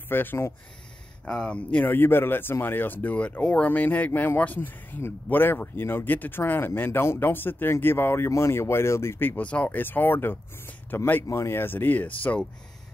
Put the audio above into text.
Professional. You know, you better let somebody else do it. Or, I mean, heck, man, watch some, whatever, you know, get to trying it, man. Don't sit there and give all your money away to these people. It's hard to make money as it is. So,